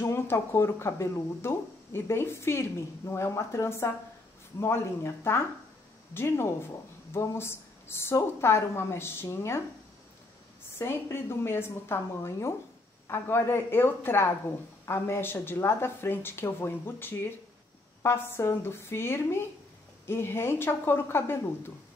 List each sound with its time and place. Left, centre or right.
0.0 s a woman's voice: left
10.8 s a woman's voice: left